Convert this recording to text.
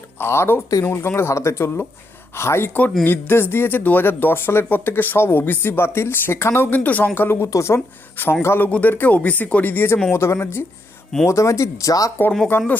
আরও তৃণমূল কংগ্রেস হারাতে চললো। হাইকোর্ট নির্দেশ দিয়েছে 2010 সালের পর থেকে সব ওবিসি বাতিল, সেখানেও কিন্তু সংখ্যালঘু তোষণ, সংখ্যালঘুদেরকে ওবিসি করিয়ে দিয়েছে মমতা ব্যানার্জি। মমতা ব্যানার্জির যা কর্মকাণ্ড।